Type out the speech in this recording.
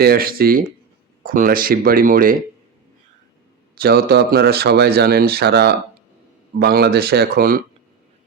আসছি খুলনা শিববাড়ি মোড়ে। যেহেতু আপনারা সবাই জানেন, সারা বাংলাদেশে এখন।